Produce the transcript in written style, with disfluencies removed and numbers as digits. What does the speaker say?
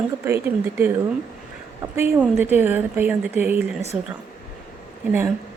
அங்கே போயிட்டு வந்துட்டு அப்பயும் வந்துட்டு அந்த பையன் வந்துட்டு இல்லைன்னு சொல்கிறான். என்ன?